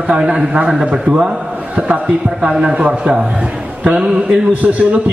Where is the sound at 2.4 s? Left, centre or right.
Centre.